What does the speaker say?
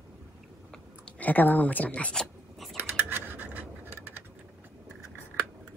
裏側はもちろんなしですけどね。